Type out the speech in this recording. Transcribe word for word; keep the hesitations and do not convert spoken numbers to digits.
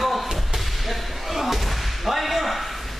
Hai,